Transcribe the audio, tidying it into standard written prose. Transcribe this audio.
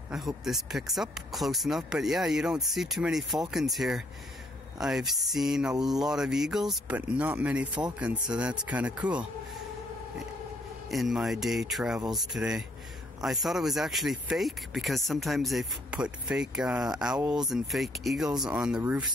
I hope this picks up close enough, but yeah, you don't see too many falcons here. I've seen a lot of eagles, but not many falcons, so that's kind of cool in my day travels today. I thought it was actually fake because sometimes they put fake owls and fake eagles on the roofs.